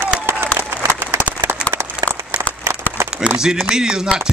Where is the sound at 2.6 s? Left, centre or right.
Right.